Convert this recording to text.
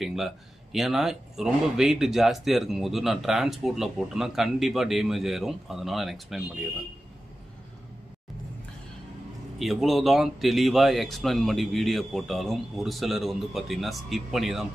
ஓகேங்களா? ஏன்னா ரொம்ப வெயிட் ஜாஸ்தியாக இருக்கும்போது நான் டிரான்ஸ்போர்ட்டில் போட்டேன்னா கண்டிப்பாக டேமேஜ் ஆயிரும். அதனால் நான் எக்ஸ்பிளைன் பண்ணிடுறேன். எவ்வளோதான் தெளிவாக எக்ஸ்பிளைன் பண்ணி வீடியோ போட்டாலும் ஒரு சிலர் வந்து பார்த்திங்கன்னா ஸ்கிப் பண்ணி தான்.